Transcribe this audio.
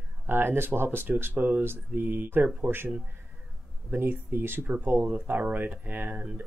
And this will help us to expose the clear portion beneath the superior pole of the thyroid and